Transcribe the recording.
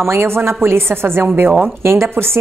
Amanhã eu vou na polícia fazer um BO e ainda por cima